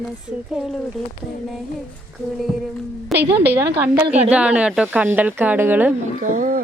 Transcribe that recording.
മനസ്സുകളുടെ പ്രണയക്കുളിരും. ഇതുണ്ട്, ഇതാണ് കണ്ടൽ. ഇതാണ് കേട്ടോ കണ്ടൽക്കാടുകൾ.